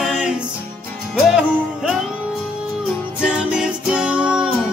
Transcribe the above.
Oh, time is gone.